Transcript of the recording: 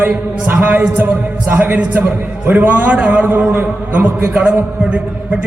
സഹായിച്ചവർ, സഹകരിച്ചവർ, ഒരുപാട് ആളുകളോട് നമുക്ക് കടമപ്പെട്ടി.